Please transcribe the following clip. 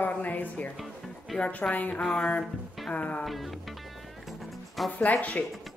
Orne is here. You are trying our flagship.